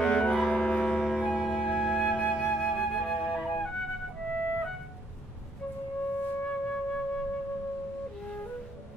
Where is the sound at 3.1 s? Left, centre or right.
Centre.